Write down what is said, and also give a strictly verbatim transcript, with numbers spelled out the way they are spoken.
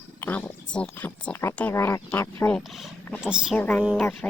কাছে খাচ্ছে। কত বড় একটা ফুল, কত সুগন্ধ ফুল।